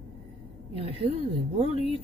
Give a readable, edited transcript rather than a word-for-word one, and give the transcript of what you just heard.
You're like, who in the world do you